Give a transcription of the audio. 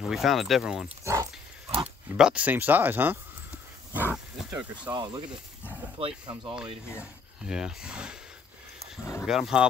We found a different one. About the same size, huh? This joker's solid. Look at it. The plate comes all the way to here. Yeah. We got him hobbled.